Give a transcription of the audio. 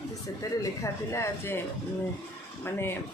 ସେଥିରେ ଲେଖା ଥିଲା ଯେ ମାନେ।